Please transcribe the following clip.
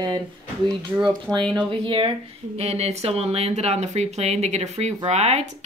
And we drew a plane over here, and if someone landed on the free plane, they get a free ride.